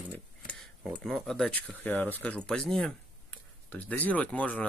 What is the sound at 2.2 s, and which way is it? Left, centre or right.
Speech, left.